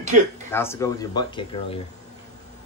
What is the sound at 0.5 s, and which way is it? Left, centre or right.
Speech, centre.